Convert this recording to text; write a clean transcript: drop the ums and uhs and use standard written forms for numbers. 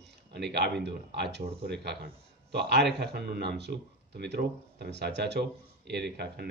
અને એક આ બિંદુ, આ જોડતો રેખાખંડ. તો આ રેખાખંડનું નામ શું? તો મિત્રો, તમે સાચા છો, એ રેખાખંડ.